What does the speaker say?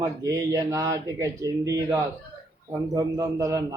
గేయ నాటిక చండీదాస్ 1900.